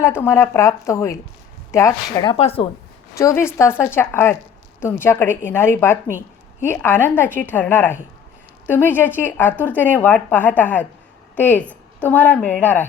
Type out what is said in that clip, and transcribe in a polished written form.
तुम्हाला प्राप्त होईल त्या क्षणापासून 24 तासाच्या आत तुमच्याकडे येणारी बातमी ही आनंदाची ठरणार आहे. तुम्ही ज्याची आतुरतेने वाट पाहत आहात तेच तुम्हाला मिळणार आहे.